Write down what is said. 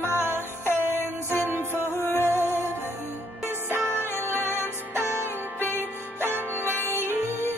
My hands in forever. Silence, baby, let me.